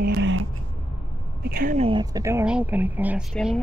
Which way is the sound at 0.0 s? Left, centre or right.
Right.